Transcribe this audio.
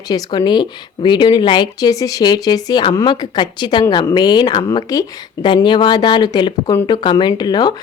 చేసుకొని వీడియోని లైక్ చేసి షేర్ చేసి అమ్మకి ఖచ్చితంగా మెయిన్ అమ్మకి ధన్యవాదాలు తెలుపుకుంటూ కమెంట్లో.